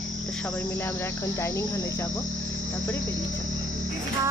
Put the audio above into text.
তো সবাই মিলে আমরা এখন ডাইনিং হলে যাব, তারপরে বেরিয়ে যাব।